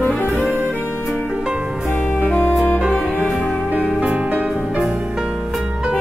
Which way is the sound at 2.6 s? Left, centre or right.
Right.